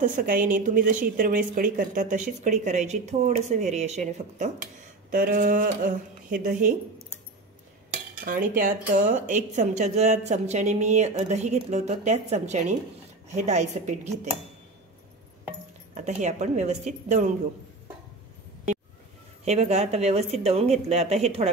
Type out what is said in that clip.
तसं काही नाही, तुम्ही जशी इतर वेळेस कढी करता तशीच कढी करायची, थोडंसं व्हेरिएशन आहे फक्त. तर हे दही आणि त्यात एक चमचा, ज्या चमच्याने मी दही घेतलं होतं त्याच चमच्याने हे डाळीचं पीठ घेते. आता हे आपण व्यवस्थित दळून घेऊ. हे बघा, आता व्यवस्थित दळून घेतलं. आता हे थोडा